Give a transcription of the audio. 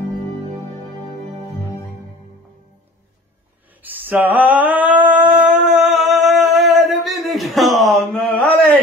Cider vinegar. Oh no, Ali!